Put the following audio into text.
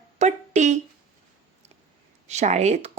पट्टी. शाळेत.